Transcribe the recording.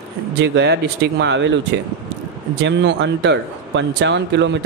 જે ગયા ડિસ્ટ્રિક્ટમાં આવેલું છે, જેમનું અંતર 55 કિલોમીટર.